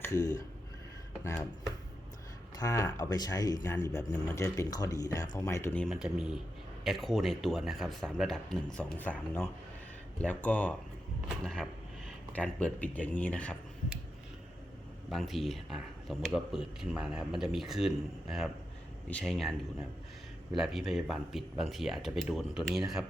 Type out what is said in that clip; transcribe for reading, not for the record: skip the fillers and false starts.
คือ นะครับ ถ้าเอาไปใช้อีกงานอีกแบบหนึ่งมันจะเป็นข้อดีนะครับ เพราะไมค์ตัวนี้มันจะมี Echo ในตัวนะครับ3ระดับ 1 2 3 เนาะ แล้วก็ นะครับ การเปิดปิดอย่างนี้นะครับ บางทีอ่ะสมมติว่าเปิดขึ้นมานะครับ มันจะมีคลื่นนะครับที่ใช้งานอยู่นะครับ เวลาพี่พยาบาลปิดบางทีอาจจะไปโดนตัวนี้นะครับ